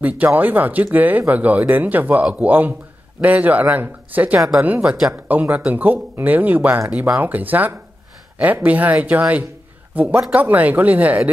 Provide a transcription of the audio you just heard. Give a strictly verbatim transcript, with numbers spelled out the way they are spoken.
Bị trói vào chiếc ghế và gửi đến cho vợ của ông, đe dọa rằng sẽ tra tấn và chặt ông ra từng khúc nếu như bà đi báo cảnh sát. ép bê i cho hay, vụ bắt cóc này có liên hệ đến.